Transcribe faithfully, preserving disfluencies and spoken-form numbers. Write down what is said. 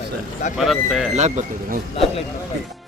ಬರುತ್ತೆ. ಲಾಕ್ ಬರ್ತದೆ.